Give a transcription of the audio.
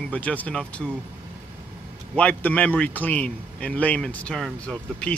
But just enough to wipe the memory clean in layman's terms of the P.